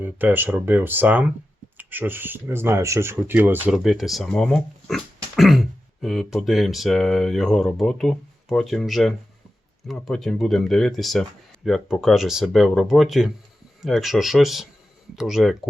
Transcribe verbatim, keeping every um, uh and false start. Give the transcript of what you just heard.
Теж робив сам. Щось, не знаю, щось хотілося зробити самому. Подивимося його роботу потім вже. Ну, а потім будемо дивитися, як покаже себе в роботі. А якщо щось, то вже.